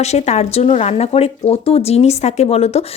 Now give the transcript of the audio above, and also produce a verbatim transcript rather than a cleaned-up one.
আসে তার জন্য রান্নাঘরে কত জিনিস থাকে বলো তো।